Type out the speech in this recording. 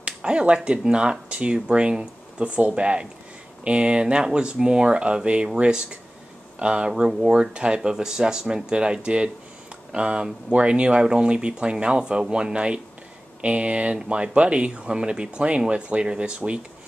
I elected not to bring the full bag, and that was more of a risk reward type of assessment that I did, where I knew I would only be playing Malifaux one night, and my buddy, who I'm going to be playing with later this week,